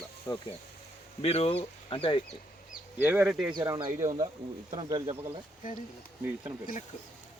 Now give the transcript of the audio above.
Okay, మీరు అంటే ఏ variety వేసారా ఐడియా ఉందా? విత్తనం పేరు చెప్పగలరా? మీ విత్తనం పేరు?